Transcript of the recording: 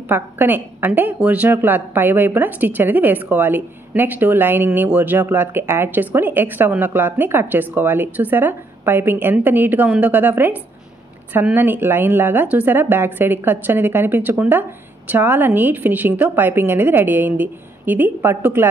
పక్కనే అంటే original cloth పై వైపున స్టిచ్ అనేది వేసుకోవాలి. నెక్స్ట్ లైనింగ్ని ఒరిజినల్ క్లాత్కి యాడ్ చేసుకొని ఎక్స్ట్రా ఉన్న క్లాత్ని కట్ చేసుకోవాలి. చూసారా పైపింగ్ ఎంత నీట్గా ఉందో కదా ఫ్రెండ్స్, సన్నని లైన్ లాగా. చూసారా బ్యాక్ సైడ్ ఖర్చు అనేది కనిపించకుండా చాలా నీట్ ఫినిషింగ్తో పైపింగ్ అనేది రెడీ అయింది. ఇది పట్టు క్లాత్.